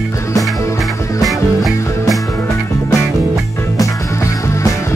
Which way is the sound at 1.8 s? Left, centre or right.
Left.